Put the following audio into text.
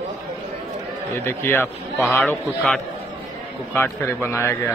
ये देखिए आप, पहाड़ों को काट कर बनाया गया।